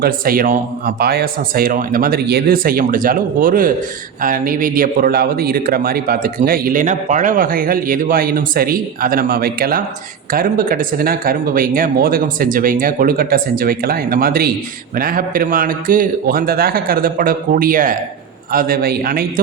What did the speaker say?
செய்கிறோம், பாயாசம் செய்கிறோம், இந்த மாதிரி எது செய்ய முடிஞ்சாலும் ஒரு நைவேத்திய பொருளாவது இருக்கிற மாதிரி பார்த்துக்குங்க. இல்லைன்னா பழ வகைகள் எதுவாயினும் சரி அதை நம்ம வைக்கலாம். கரும்பு கிடச்சதுன்னா கரும்பு வைங்க, மோதகம் செஞ்சு வைங்க, கொழுக்கட்டை செஞ்சு வைக்கலாம். இந்த மாதிரி விநாயகப் பெருமானுக்கு உகந்ததாக கருதப்படக்கூடிய அவை அனைத்தும்.